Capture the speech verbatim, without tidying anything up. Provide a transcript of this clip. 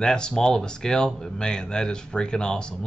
That small of a scale, man, that is freaking awesome.